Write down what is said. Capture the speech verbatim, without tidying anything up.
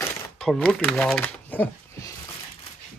Probably would be rolled.